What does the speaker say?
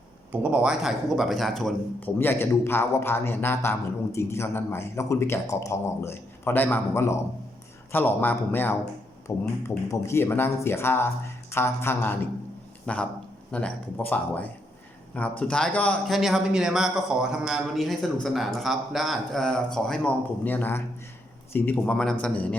ผมก็บอกว่าให้ถ่ายคู่กับบัตรประชาชน ผมอยากจะดูพระว่าพระเนี่ยหน้าตาเหมือนองค์จริงที่เขานั่นไหมแล้วคุณไปแกะกรอบทองออกเลยพอได้มาผมก็หลอม ถ้าหลอมมาผมไม่เอา ผมขี้เกียจมานั่งเสียค่างานอีกนะครับ นั่นแหละ ผมก็ฝากไว้ นะครับ สุดท้ายก็แค่นี้ครับไม่มีอะไรมากก็ขอทำงานวันนี้ให้สนุกสนานนะครับ และอาจขอให้มองผมเนี่ยนะ สิ่งที่ผมมานำเสนอเนี่ย